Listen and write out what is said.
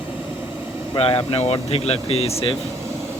প্রায় আপনার অর্ধেক লাকড়ি সেভ।